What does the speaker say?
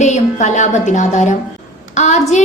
കലാപത്തിനാധാരം. RJD.